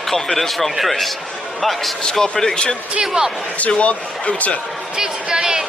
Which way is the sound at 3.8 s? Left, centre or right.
Left.